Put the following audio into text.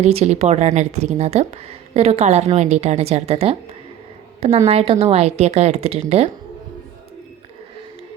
Chilli പൗഡറാണ് എടുത്തിരിക്കുന്നത്. ഇതൊരു കളറിന് വേണ്ടിയിട്ടാണ് ചേർത്തത്. അപ്പം നന്നായിട്ടൊന്ന് വഴറ്റിയൊക്കെ എടുത്തിട്ടുണ്ട്.